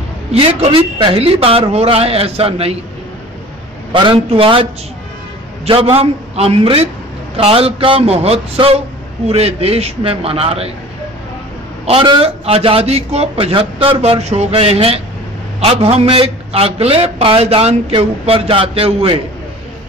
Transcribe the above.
ये कभी पहली बार हो रहा है ऐसा नहीं, परंतु आज जब हम अमृत काल का महोत्सव पूरे देश में मना रहे हैं और आजादी को 75 वर्ष हो गए हैं, अब हम एक अगले पायदान के ऊपर जाते हुए।